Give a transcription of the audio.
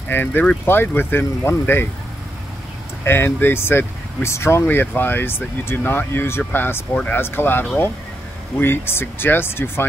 And they replied within one day. And they said, we strongly advise that you do not use your passport as collateral. We suggest you find